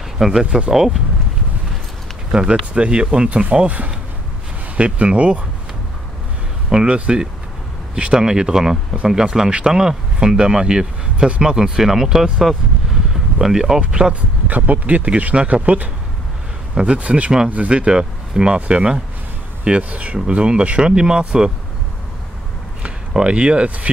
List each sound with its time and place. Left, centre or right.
0.2 s speech: centre
2.3 s speech: centre
2.7 s speech: centre
3.5 s speech: right
6.7 s speech: centre
11.5 s speech: centre
13.1 s a sound: centre
13.7 s speech: centre
14.5 s speech: right; by 21.5 s centre
22.8 s speech: right